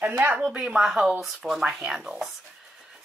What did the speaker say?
And that will be my holes for my handles.